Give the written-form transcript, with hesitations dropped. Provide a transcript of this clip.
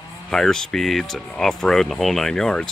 Higher speeds and off-road and the whole nine yards.